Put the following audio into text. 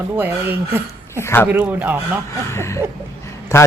ด้วยเอาเอง ครับ ไม่รู้มันออกเนาะ ถ้า